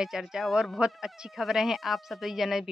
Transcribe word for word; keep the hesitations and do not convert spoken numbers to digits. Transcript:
चर्चा और बहुत अच्छी खबरें हैं। आप सभी जने।